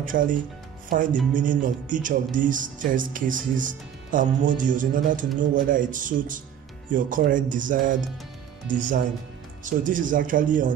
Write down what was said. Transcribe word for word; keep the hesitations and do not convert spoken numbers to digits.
Actually find the meaning of each of these test cases and modules in order to know whether it suits your current desired design. So this is actually on.